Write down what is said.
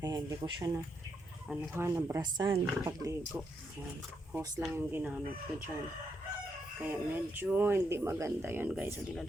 Kaya hindi ko siya na anuhan, nabrasan pagligo. Ayan. Hose lang yung ginamit ko dyan. Kaya medyo hindi maganda yan, guys. So,